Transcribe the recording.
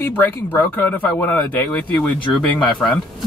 Be breaking bro code if I went on a date with you with Drew being my friend?